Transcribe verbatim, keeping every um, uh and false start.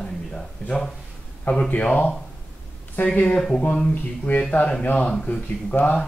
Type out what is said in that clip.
입니다. 그죠? 가볼게요. 세계보건기구에 따르면 그 기구가.